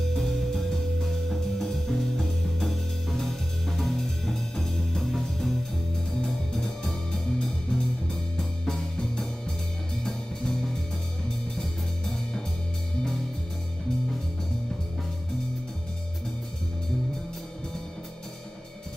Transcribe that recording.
(no speech)